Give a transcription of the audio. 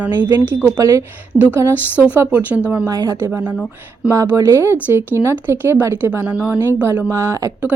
Even কি গোপালের দুখানা সোফা পর্যন্ত আমার মায়ের হাতে বানানো। মা বলে যে কেনার থেকে বাড়িতে বানানো অনেক ভালো। মা একটুখানি।